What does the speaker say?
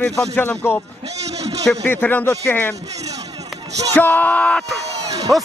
From Jhelum को 53 run हो चुके हैं। शॉट।